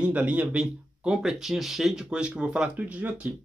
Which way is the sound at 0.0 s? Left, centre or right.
Centre.